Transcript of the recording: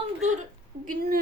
Dur. Günler.